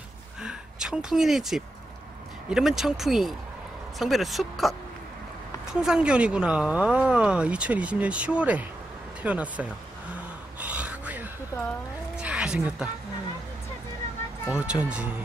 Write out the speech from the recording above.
청풍이네 집. 이름은 청풍이. 성별은 수컷. 풍산견이구나. 2020년 10월에 태어났어요. 아이고야. 잘생겼다. 어쩐지.